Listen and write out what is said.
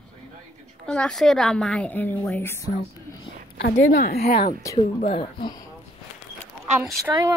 And I said I might anyway, so I did not have to, but I'm streaming.